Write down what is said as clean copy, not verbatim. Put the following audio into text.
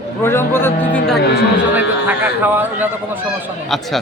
প্রয়োজন বোধ 2 দিন থাকলে সমস্যা নাই, তো থাকা খাওয়া ওটা তো কোনো সমস্যা নেই। আচ্ছা।